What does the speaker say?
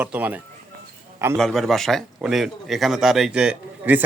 বর্তমানে আমি লালবাড়ির বাসায়, উনি এখানে তার এই যে।